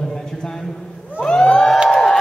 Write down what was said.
Adventure Time.